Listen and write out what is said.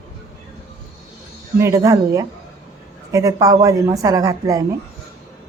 मीठ घालूया. याच्यात पावभाजी मसाला घातला आहे मी.